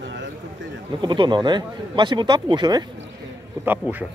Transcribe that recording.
Nunca botou não, né? Mas se botar, puxa, né? Botar, puxa.